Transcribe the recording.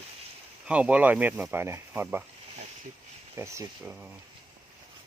เฮาบ่100 เมตรมาป่ะเนี่ยฮอดบ่ 80 80เออ